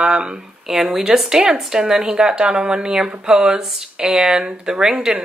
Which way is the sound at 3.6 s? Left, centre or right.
Centre.